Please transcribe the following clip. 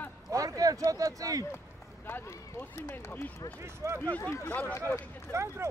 პარკერ ცოტა წინ. დადე, ოსიმენი, მიდი. მიდი, სანდრო.